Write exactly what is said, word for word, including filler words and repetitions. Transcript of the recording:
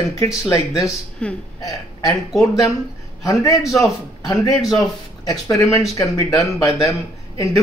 And kits like this Hmm. uh, and quote them. Hundreds of hundreds of experiments can be done by them in.